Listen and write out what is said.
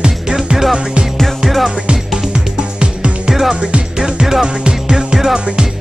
Get up and get up and get up and get up and get up and.